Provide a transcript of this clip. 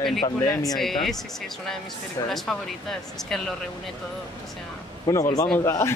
En pandemia y tal. Sí, es una de mis películas favoritas. Es que lo reúne todo. O sea, Bueno, volvamos a.